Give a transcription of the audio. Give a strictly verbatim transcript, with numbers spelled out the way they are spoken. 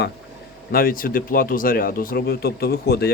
Навіть сюди плату заряду зробив. Тобто виходить,